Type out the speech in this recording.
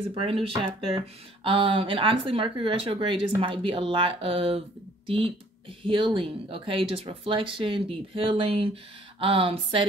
Brand new chapter. And honestly, Mercury retrograde just might be a lot of deep healing, okay? Just reflection, deep healing, setting.